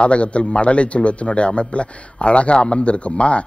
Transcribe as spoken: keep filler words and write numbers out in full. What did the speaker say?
ஜாதகத்தில் மடலை செல்வத்தினுடைய அமைப்பில் அழகாக அமர்ந்திருக்குமா.